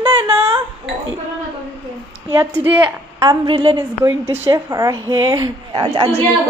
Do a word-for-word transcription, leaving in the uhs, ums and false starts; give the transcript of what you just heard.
Na. Yeah, today Amrilan is going to shave her hair. Anjali.